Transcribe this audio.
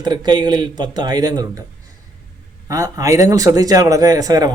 തൃക്കൈകളിൽ 10 ആയുധങ്ങളുണ്ട്. ആ ആയുധങ്ങൾ ശ്രദ്ധിച്ചാൽ വളരെ രസകരമാണ്.